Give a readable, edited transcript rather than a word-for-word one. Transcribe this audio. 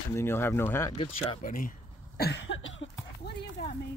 And then you'll have no hat. Good shot, buddy. What do you got, Mason?